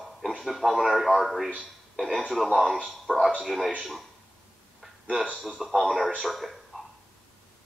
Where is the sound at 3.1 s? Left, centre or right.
Right.